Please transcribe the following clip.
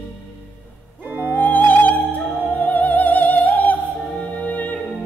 (no speech)